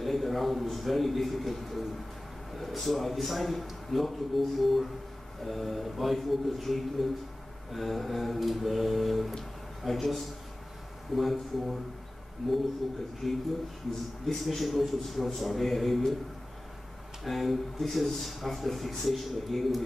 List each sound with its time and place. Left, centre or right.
0.0 s a man's voice: centre
17.2 s a man's voice: centre